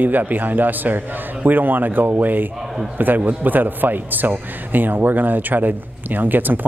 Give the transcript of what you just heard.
We've got behind us, or we don't want to go away without a fight. So, we're going to try to get some points.